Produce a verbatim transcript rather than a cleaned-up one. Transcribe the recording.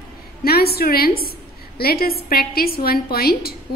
Now students, let us practice one point.